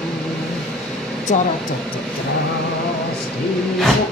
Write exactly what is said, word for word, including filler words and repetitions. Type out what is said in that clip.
Da, da, da, da, da. Steam.